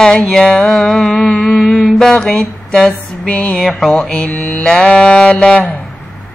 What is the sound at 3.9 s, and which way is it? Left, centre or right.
Music, centre.